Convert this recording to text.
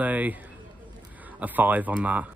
Say a 5 on that.